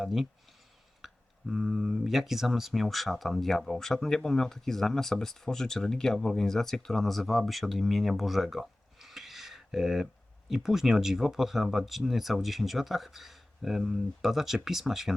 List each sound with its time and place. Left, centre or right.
0.0 s speech: centre
1.0 s a sound: centre
1.7 s speech: centre